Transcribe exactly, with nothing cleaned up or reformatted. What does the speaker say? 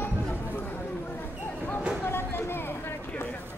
もらったね。